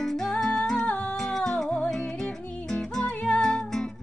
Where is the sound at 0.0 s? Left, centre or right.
Centre.